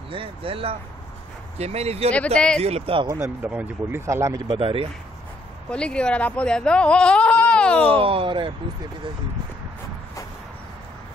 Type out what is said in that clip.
Ναι, έλα. Και μένει 2 λεπτά. 2 λεπτά αγώνα, μην τα πάμε και πολύ. Χαλάμε και μπαταρία. Πολύ γρήγορα τα πόδια εδώ. Ωραία, πούστη επίθεση.